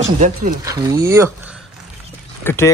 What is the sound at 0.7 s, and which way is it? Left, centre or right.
Speech, centre.